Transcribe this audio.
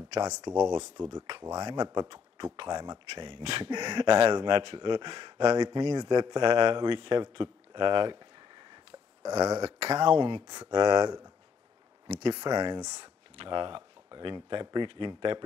Just laws to the climate, but to climate change. Znači, it means that we have to account difference in temperature.